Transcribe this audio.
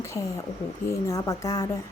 แคร์โอ้โหพี่เนื้อปากก้าด้วย